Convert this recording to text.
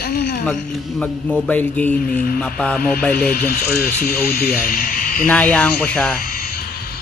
Ano na? Mag mobile gaming, mapa Mobile Legends or COD yan. Hinahayaan ko siya.